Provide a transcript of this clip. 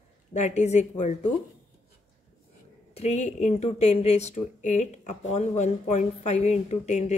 That is equal to 3 into 10 raised to 8 upon 1.5 into 10.